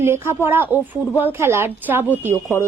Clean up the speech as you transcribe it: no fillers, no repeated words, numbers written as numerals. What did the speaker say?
লেখাপড়া ও ফুটবল খেলার যাবতীয় খরচ।